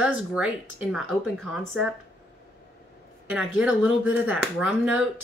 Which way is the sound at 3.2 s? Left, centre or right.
Centre.